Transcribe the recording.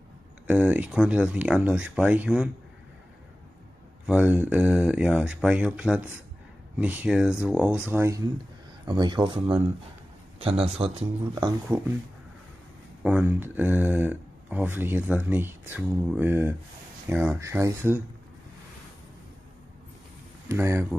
Ich konnte das nicht anders speichern, weil ja, Speicherplatz nicht so ausreichend. Aber ich hoffe, man kann das trotzdem gut angucken. Und hoffentlich ist das nicht zu ja, scheiße. Naja, gut.